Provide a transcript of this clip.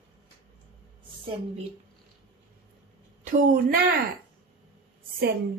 แซนด์วิช ทูน่า แซน